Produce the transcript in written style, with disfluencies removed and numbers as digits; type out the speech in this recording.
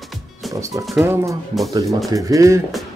Espaço da cama, bota ali uma TV.